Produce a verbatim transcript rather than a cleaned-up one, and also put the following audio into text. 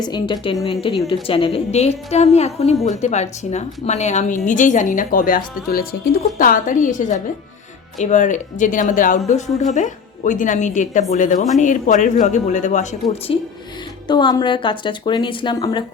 এন্টারটেনমেন্টের ইউটিউব চ্যানেলে। ডেটটা আমি এখনই বলতে পারছি না, মানে আমি নিজেই জানি না কবে আসতে চলেছে, কিন্তু খুব তাড়াতাড়ি এসে যাবে। এবার যেদিন আমাদের আউটডোর শ্যুট হবে ওই দিন আমি ডেটটা বলে দেবো, মানে এর পরের ভ্লগে বলে দেবো আশা করছি। তো আমরা কাজ টাজ করে নিয়েছিলাম আমরা।